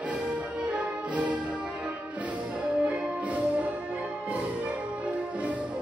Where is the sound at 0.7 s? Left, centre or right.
Centre.